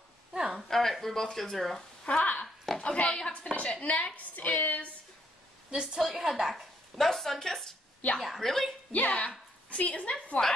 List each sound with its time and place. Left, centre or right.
0.3 s a sound: centre
0.6 s speech: centre
2.0 s a woman's voice: left
2.4 s a sound: centre
2.8 s a woman's voice: left
3.8 s a woman's voice: left
5.7 s a woman's voice: right
5.9 s a woman's voice: centre
6.5 s a sound: centre
7.1 s speech: centre
8.9 s a woman's voice: left
10.4 s speech: centre